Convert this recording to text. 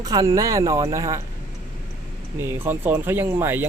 คันแน่นอนนะฮะ นี่คอนโซลเขายังใหม่ยัง